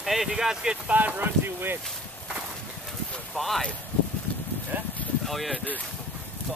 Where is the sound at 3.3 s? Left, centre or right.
Centre.